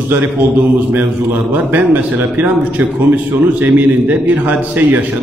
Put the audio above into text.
Muzdarip olduğumuz mevzular var. Ben mesela Plan Bütçe Komisyonu zemininde bir hadise yaşadım.